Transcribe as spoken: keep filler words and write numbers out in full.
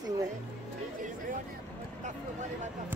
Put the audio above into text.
Assim, né? Ele vê onde, onde tá filmando, ele vai pra